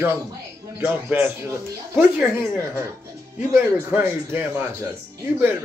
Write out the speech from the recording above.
Drunk bastard. Put your hand in your heart. You better be crying your damn eyes out. You better.